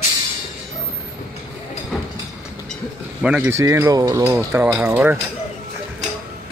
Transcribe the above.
Bueno, aquí siguen los trabajadores.